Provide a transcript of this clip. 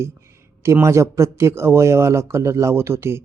ते माझ्या प्रत्येक अवयवाला कलर लावत होते.